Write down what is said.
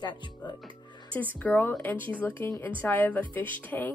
Sketchbook. It's this girl and she's looking inside of a fish tank.